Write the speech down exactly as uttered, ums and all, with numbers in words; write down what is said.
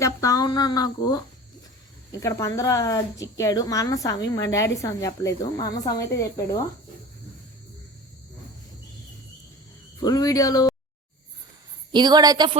చెప్తా ఉన్నాను నాకు. ఇక్కడ పందర చిక్కాడు మా అన్న స్వామి, మా డాడీ స్వామి చెప్పలేదు, మా అన్న స్వామి అయితే చెప్పాడు. ఫుల్ వీడియోలు ఇది కూడా అయితే.